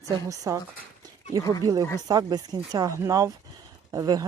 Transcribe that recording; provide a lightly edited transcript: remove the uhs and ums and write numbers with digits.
Це гусак. Його білий гусак без кінця гнав.